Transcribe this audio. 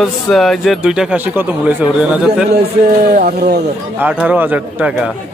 সাইজের দুইটা খাসি কত মূল্য হয়েছে হরিয়ানা জাতের? 18,000। 18,000 টাকা।